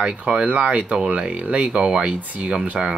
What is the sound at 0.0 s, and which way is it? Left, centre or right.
Speech, right.